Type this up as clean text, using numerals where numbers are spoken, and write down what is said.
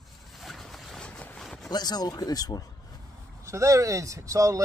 Let's have a look at this one. So there it is, it's all